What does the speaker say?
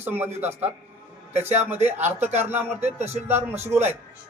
संबंधित असतात. त्याच्यामध्ये अर्थकारणामध्ये तहसीलदार मशगूल आहेत.